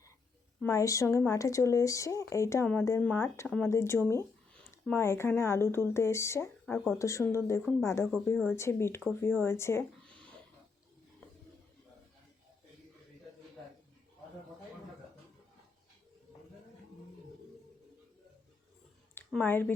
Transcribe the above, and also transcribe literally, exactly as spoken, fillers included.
মায়ের সঙ্গে মাঠে চলে এসেছি। এইটা আমাদের মাঠ, আমাদের জমি। মা এখানে আলু তুলতে এসছে। আর কত সুন্দর দেখুন বাঁধাকপি হয়েছে, বিটকপি হয়েছে। মায়ের।